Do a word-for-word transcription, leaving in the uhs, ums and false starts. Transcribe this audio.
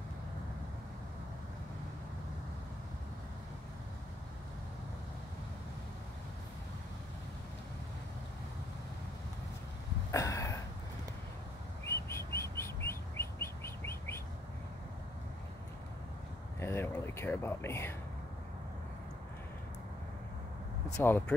Yeah, they don't really care about me. It's all the pretty.